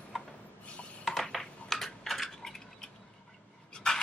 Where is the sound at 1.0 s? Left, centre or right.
Centre.